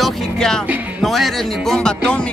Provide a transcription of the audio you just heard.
Lógica, no eres ni bomba atómica.